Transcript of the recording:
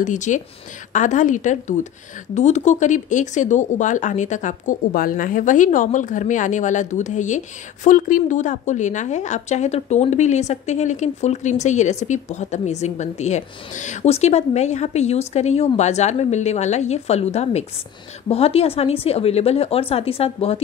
दीजिए आधा लीटर दूध। दूध को करीब 1 से 2 उबाल आने तक आपको उबालना है। वही नॉर्मल घर में आने वाला दूध है ये, फुल क्रीम दूध आपको लेना है। आप चाहे तो टोन्ड भी ले सकते हैं, लेकिन फुल क्रीम से ये रेसिपी बहुत अमेजिंग बनती है। उसके बाद मैं यहाँ पे यूज़ कर रही हूँ बाज़ार में मिलने वाला ये फलूदा मिक्स, बहुत ही आसानी से अवेलेबल है और साथ ही साथ बहुत ही